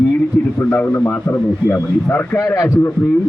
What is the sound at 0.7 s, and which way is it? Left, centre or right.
A man's voice, left.